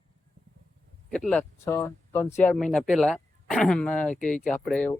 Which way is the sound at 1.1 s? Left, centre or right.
Centre.